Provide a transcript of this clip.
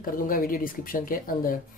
कर दूंगा video description के अंदर।